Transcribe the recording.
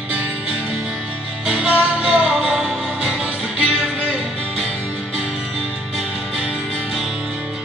My Lord, forgive me.